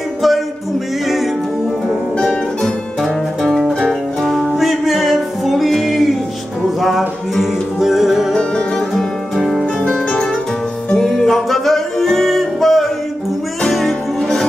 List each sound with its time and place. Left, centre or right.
2.1 s music: centre
3.4 s music: centre
8.3 s music: centre
8.9 s music: centre
11.0 s music: centre